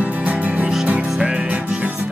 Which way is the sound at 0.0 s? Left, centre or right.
Right.